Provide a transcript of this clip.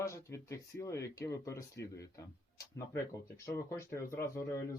Залежить від тих цілей, які ви переслідуєте. Наприклад, якщо ви хочете його зразу реалізувати,